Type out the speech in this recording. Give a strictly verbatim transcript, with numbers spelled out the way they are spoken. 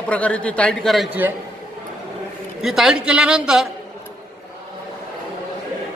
प्रकारे ती टाईट करायची आहे. ती टाईट केल्यानंतर.